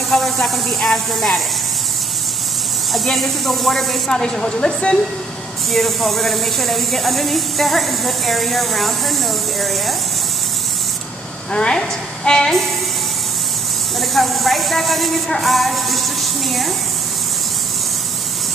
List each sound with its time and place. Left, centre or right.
0.1 s speech: centre
2.9 s speech: centre
4.1 s speech: centre
5.7 s speech: centre
11.5 s a woman's voice: centre
13.9 s a woman's voice: centre